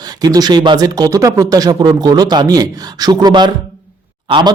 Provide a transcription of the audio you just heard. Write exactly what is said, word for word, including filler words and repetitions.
কিন্তু সেই বাজেট কতটা প্রত্যাশা পূরণ করলো তা নিয়ে শুক্রবার আমাদের।